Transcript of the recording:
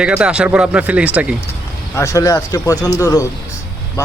জায়গাতে আসার পর আপনার ফিলিংসটা কি? আসলে আজকে প্রচণ্ড রোদ।